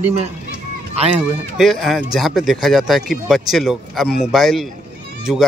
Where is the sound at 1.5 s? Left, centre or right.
Centre.